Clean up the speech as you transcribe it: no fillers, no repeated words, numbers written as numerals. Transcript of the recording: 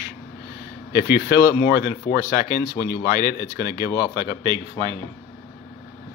If you fill it more than 4 seconds when you light it, it's going to give off like a big flame.